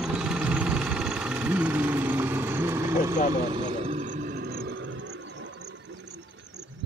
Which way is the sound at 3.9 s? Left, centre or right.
Right.